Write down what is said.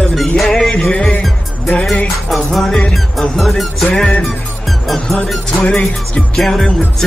70, 80, 90, 100, 110, 120. Skip counting with.